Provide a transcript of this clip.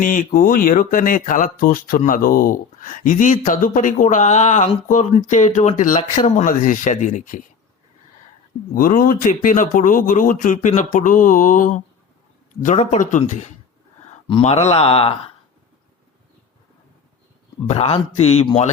నీకు ఎరుకనే కల చూస్తున్నదో. ఇది తదుపరి కూడా అంకురించేటువంటి లక్షణం ఉన్నది శిష్య. దీనికి గురువు చెప్పినప్పుడు, గురువు చూపినప్పుడు దృఢపడుతుంది. మరలా భ్రాంతి.